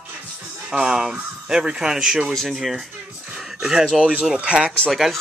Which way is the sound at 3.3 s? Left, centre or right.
Centre.